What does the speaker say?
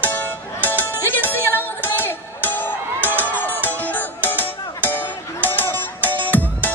You can sing along with me.